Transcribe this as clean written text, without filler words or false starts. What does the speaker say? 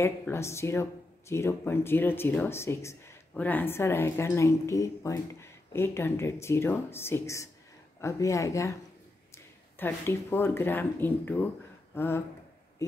8 plus 0 0.006 और answer आएगा 90.806। अभी आएगा 34 ग्राम इंटू।